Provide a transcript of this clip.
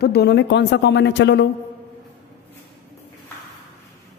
तो दोनों में कौन सा कॉमन है, चलो लो।